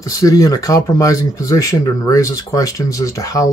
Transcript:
The city in a compromising position and raises questions as to how